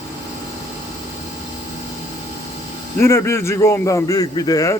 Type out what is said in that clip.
Yine 1 gigaohm'dan büyük bir değer.